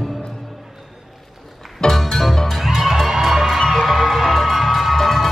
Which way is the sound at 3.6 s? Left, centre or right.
Centre.